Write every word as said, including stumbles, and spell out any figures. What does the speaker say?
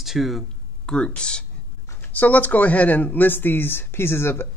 Two groups. So let's go ahead and list these pieces of